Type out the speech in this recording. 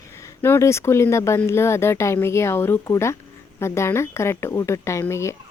ನೋಡಿರಿ, ಸ್ಕೂಲಿಂದ ಬಂದ್ಲು ಅದೇ ಟೈಮಿಗೆ ಅವರು ಕೂಡ ಮಧ್ಯಾಹ್ನ ಕರೆಕ್ಟ್ ಊಟದ ಟೈಮಿಗೆ.